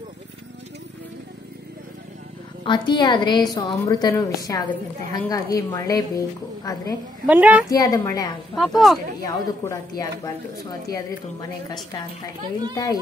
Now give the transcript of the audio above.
ಅತಿಯಾದರೆ so ಅಮೃತನೂ ವಿಷ ಆಗುತ್ತಂತೆ. ಹಾಗಾಗಿ ಮಳೆ ಬೇಕು, ಆದರೆ ಅತಿಯಾದ ಮಳೆ ಆಗಬಾರ್ದು ಅಷ್ಟೇ. ಯಾವುದು ಕೂಡ ಅತಿ ಆಗಬಾರ್ದು. ಸೊ ಅತಿಯಾದರೆ ತುಂಬಾ ಕಷ್ಟ ಅಂತ ಹೇಳ್ತಾ.